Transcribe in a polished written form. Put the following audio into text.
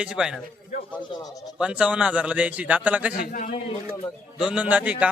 द्यायची फायनल? 55,000ला द्यायची. दाताला कशी? दोन दोन दाती.